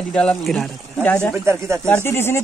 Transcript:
Di dalam ini? Tidak ada. Tidak ada. Sebentar kita tes. Berarti di sini.